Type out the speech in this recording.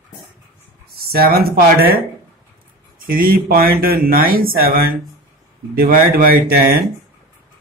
Seventh part है 3.97 divide by 10।